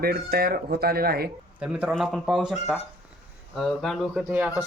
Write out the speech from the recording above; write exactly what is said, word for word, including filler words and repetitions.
Bed तयार होत आलेला आहे. तर मित्रांनो, आपण पाहू शकता, अं, गांडूळ खत हे आता.